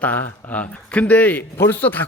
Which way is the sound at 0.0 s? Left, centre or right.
Left.